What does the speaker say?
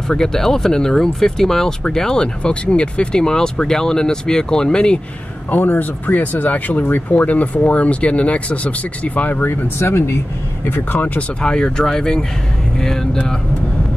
Forget the elephant in the room, 50 miles per gallon. Folks, you can get 50 miles per gallon in this vehicle, and many owners of Priuses actually report in the forums getting in excess of 65 or even 70 if you're conscious of how you're driving. And